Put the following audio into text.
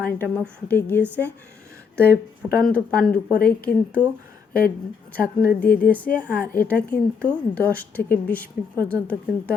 পানিটা আমার ফুটে গিয়েছে। তো এই ফুটান্ত পানির উপরেই কিন্তু এই ছাঁকনি দিয়ে দিয়েছি। আর এটা কিন্তু 10 থেকে 20 মিনিট পর্যন্ত কিন্তু।